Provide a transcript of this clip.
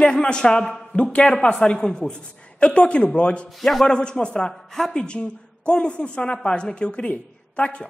Guilherme Machado, do Quero Passar em Concursos. Eu tô aqui no blog e agora eu vou te mostrar rapidinho como funciona a página que eu criei. Tá aqui, ó.